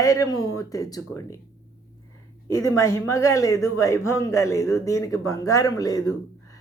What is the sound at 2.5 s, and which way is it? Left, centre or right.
A man's voice, centre.